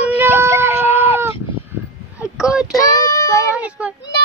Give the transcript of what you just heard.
No! I got hit by a No!